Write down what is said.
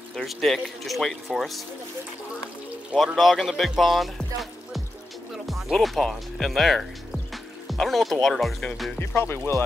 There's Dick just waiting for us. Water dog in the big pond. No, little pond. Little pond in there. I don't know what the water dog is going to do. He probably will.